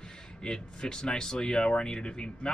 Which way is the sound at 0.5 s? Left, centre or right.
Centre.